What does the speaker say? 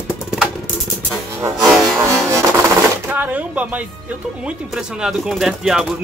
Caramba, mas eu tô muito impressionado com o Death Diabolus.